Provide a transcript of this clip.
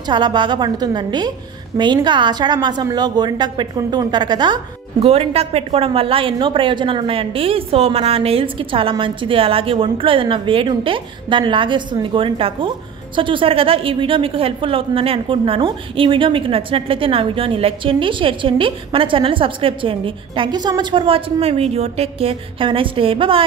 చాలా బాగా పండుతుందండి. మెయిన్గా ఆషాఢ మాసంలో గోరింటాకు పెట్టుకుంటూ ఉంటారు కదా, గోరింటాకు పెట్టుకోవడం వల్ల ఎన్నో ప్రయోజనాలు ఉన్నాయండి. సో మన నెయిల్స్కి చాలా మంచిది. అలాగే ఒంట్లో ఏదైనా వేడి ఉంటే దాన్ని లాగేస్తుంది గోరింటాకు. సో చూసారు కదా, ఈ వీడియో మీకు హెల్ప్ఫుల్ అవుతుందని అనుకుంటున్నాను. ఈ వీడియో మీకు నచ్చినట్లయితే నా వీడియోని లైక్ చేయండి, షేర్ చేయండి, మన ఛానల్ని సబ్స్క్రైబ్ చేయండి. Thank you so much for watching my video. Take care, have a nice day, bye.